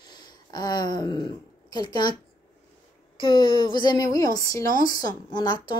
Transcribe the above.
Quelqu'un que vous aimez, oui, en silence, on attend.